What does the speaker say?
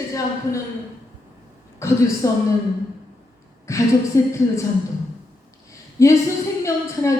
않고는 거둘 수 없는 가족 세트 전도, 예수 생명 전하기.